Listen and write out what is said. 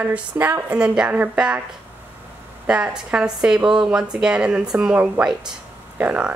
Her snout and then down her back, that kind of sable once again, and then some more white going on.